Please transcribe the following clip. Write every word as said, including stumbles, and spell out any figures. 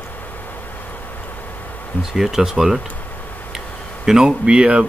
You can see here Trust Wallet. You know, we have.